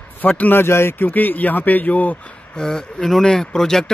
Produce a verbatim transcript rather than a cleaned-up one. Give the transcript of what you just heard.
फट ना जाए, क्योंकि यहाँ पे जो इन्होंने प्रोजेक्ट।